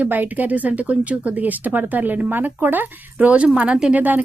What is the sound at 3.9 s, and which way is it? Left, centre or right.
Speech, right.